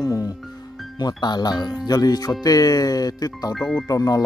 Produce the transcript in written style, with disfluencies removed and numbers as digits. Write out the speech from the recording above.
mus muag tas lawm. Yog li tshuav tej twb tauv rau ub rau no.